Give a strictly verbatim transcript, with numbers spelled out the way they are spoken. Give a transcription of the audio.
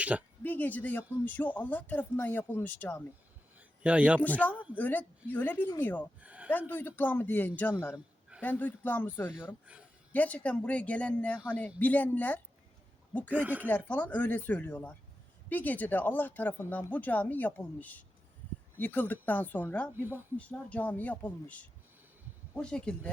Bir gecede yapılmış. Yok, Allah tarafından yapılmış cami. Ya yapmış. Yıkmışlar mı? Öyle öyle biliniyor. Ben duyduklarımı diyeyim canlarım. Ben duyduklarımı söylüyorum. Gerçekten buraya gelenler, hani bilenler, bu köydekiler falan öyle söylüyorlar. Bir gecede Allah tarafından bu cami yapılmış. Yıkıldıktan sonra bir bakmışlar cami yapılmış. O şekilde.